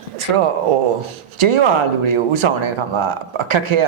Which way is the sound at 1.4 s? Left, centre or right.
Right.